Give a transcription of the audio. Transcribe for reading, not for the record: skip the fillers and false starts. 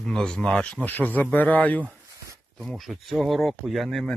Однозначно, що забираю, тому що цього року я ними.